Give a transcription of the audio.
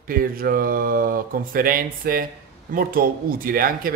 per conferenze, è molto utile anche.